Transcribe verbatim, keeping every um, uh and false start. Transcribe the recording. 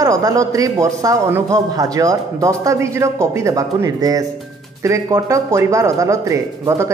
ଅଦାଲତରେ ବର୍ଷା ଅନୁଭବ ହାଜର, ଦସ୍ତାବିଜର କପି ଦେବାକୁ ନିର୍ଦ୍ଦେଶ। ତେବେ କଟକ ପରିବାର ଅଦାଲତରେ ଗତକାଲି।